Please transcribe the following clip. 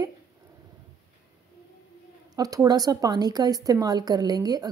और थोड़ा सा पानी का इस्तेमाल कर लेंगे।